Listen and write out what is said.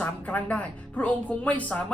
3 ครั้งได้ พระองค์คงไม่สามารถ